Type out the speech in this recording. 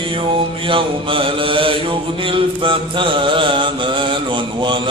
يوم لا يغني الفتى مال ولا.